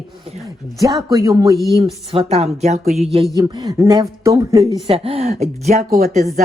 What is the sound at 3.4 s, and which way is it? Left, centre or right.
Speech, centre.